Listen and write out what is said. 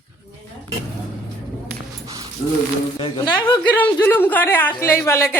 দেখো কিরম জুলুম করে, আসলেই বলে।